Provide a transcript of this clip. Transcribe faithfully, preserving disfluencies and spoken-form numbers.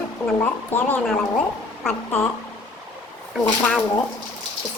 நம்ம தேவையான அளவு பட்டை, அந்த கிராம்பு.